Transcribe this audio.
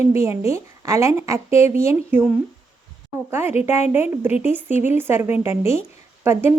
B అండి, Alan Octavian Hume ఒక retired British civil servant అండి.